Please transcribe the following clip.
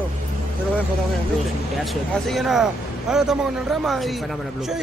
Te lo dejo también, ¿viste? Es un pedazo de Así que nada, ahora estamos con el Rama y Es un fenómeno, Blue. Yo.